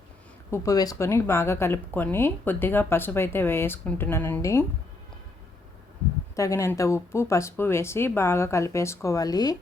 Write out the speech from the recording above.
ఉప్పు వేసుకొని బాగా కలుపుకొని కొద్దిగా పసుపు అయితే వేసుకుంటున్నానండి. తగినంత ఉప్పు పసుపు వేసి బాగా కలిపేసుకోవాలి.